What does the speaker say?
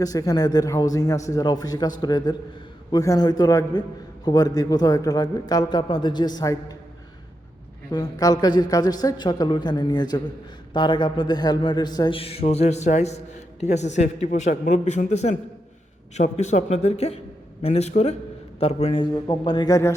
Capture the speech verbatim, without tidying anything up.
আছে, এখানে এদের হাউজিং আছে, যারা অফিসে কাজ করে এদের ওইখানে হয়তো রাখবে, খোবার দিয়ে কোথাও একটা রাখবে। কালকে আপনাদের যে সাইট, কালকা যে কাজের সাইট সকালে ওইখানে নিয়ে যাবে। তার আগে আপনাদের হেলমেটের সাইজ, শুজের সাইজ, ঠিক আছে, সেফটি পোশাক, মুরব্বী শুনতেছেন, সব কিছু আপনাদেরকে ম্যানেজ করে তারপরে নিয়ে যাবে। কোম্পানির গাড়ি।